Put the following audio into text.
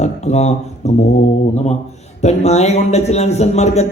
നമോ നമ. തന്മായ കൊണ്ട് ചിലർ സന്മാർഗ.